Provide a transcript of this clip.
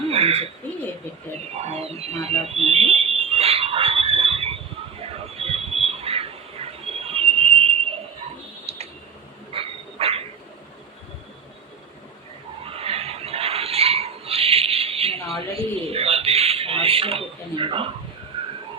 అని చెప్పి పెట్టాడు. ఆయన మాట్లాడుతున్నాడు. నేను ఆల్రెడీ షార్ట్స్లో పెట్టానండి.